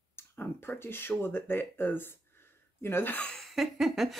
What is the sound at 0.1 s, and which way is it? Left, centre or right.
Speech, left.